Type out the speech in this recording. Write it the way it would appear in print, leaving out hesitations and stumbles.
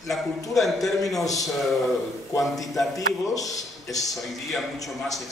La cultura en términos cuantitativos es hoy día mucho más.